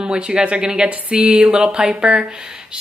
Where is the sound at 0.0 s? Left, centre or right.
Centre.